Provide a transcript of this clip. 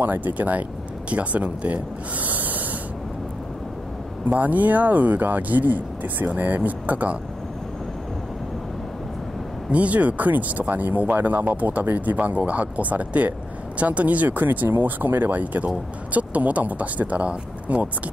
まないといけない気がするんで、間に合うがギリですよね。3日間。29日とかに Mobile Number Portability 番号が発行されて、ちゃんと29日に申し込めればいいけど、ちょっともたもたしてたらもう月。